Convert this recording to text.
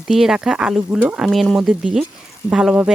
দিয়ে রাখা আলুগুলো আমি এর মধ্যে দিয়ে ভালোভাবে।